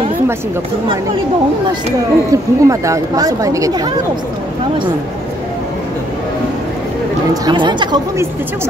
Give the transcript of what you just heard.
무슨 맛인가 궁금하네. 막걸리 너무 맛있어요. 어, 궁금하다. 이거 마셔봐야 되겠다. 없는 게 하나도 없어. 다 맛있어. 응. 이건 자몽. 살짝 거품이 있을 때 최고.